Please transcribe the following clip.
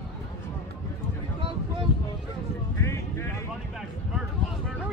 Running back.